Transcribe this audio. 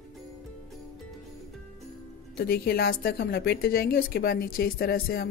तो देखिए लास्ट तक हम लपेटते जाएंगे। उसके बाद नीचे इस तरह से हम